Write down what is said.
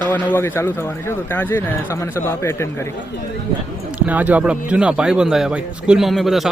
9:15 વાગે ચાલુ થવાની છે, તો ત્યાં જઈને સામાન્ય સભા આપણે એટેન્ડ કરી. અને આજે આપણા જૂના ભાઈબંધ આવ્યા ભાઈ, સ્કૂલમાં અમે બધા.